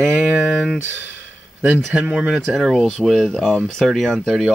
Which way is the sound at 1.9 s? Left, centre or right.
Centre.